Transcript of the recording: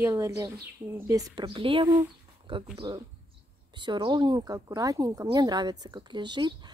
Делали без проблем, как бы все ровненько, аккуратненько. Мне нравится, как лежит.